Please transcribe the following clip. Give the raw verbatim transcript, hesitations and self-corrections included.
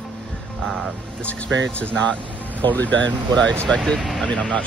Um, this experience has not totally been what I expected. I mean, I'm not